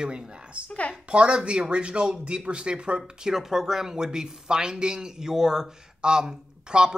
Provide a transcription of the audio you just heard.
Doing this. Okay. Part of the original Deeper State Keto program would be finding your proper